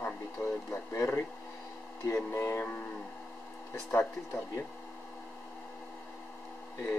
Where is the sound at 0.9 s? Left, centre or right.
Left.